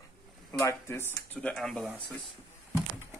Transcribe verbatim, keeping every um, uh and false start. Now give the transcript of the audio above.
Like this to the ambulances.